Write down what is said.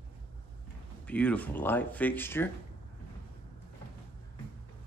Beautiful light fixture.